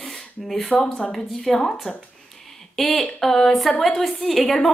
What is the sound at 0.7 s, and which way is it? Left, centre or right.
A woman's voice, centre.